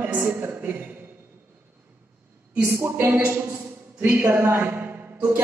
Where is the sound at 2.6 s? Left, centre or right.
Right.